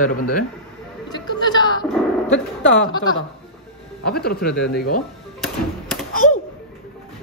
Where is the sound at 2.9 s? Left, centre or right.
Centre.